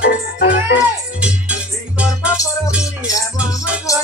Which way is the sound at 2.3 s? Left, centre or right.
Centre.